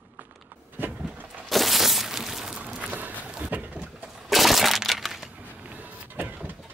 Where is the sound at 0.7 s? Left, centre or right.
Right.